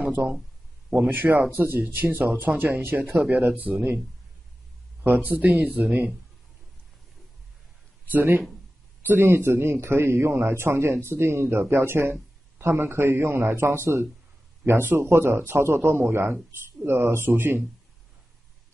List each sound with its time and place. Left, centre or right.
0.2 s speech: centre
1.0 s speech: right
5.0 s speech: right
8.1 s speech: right